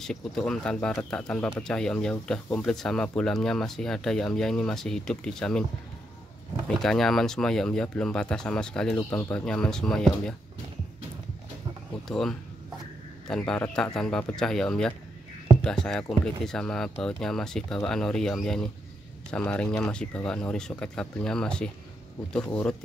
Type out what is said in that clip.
Sip utuh Om, tanpa retak tanpa pecah ya Om ya. Udah komplit sama bolamnya masih ada ya Om ya. Ini masih hidup dijamin. Mikanya aman semua ya Om ya, belum patah sama sekali, lubang bautnya aman semua ya Om ya. Utuh Om, tanpa retak tanpa pecah ya Om ya. Udah saya kompliti sama bautnya masih bawaan ori ya Om ya. Ini sama ringnya masih bawaan ori, soket kabelnya masih utuh urut.